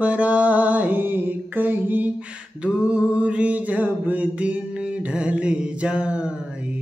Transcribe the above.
पराए कहीं दूर जब दिन ढल जाए।